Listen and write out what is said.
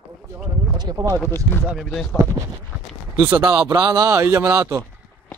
Počkaj, pomaly, bo to je s klinzami, aby to nespadlo. Tu sa dáva brána a ideme na to.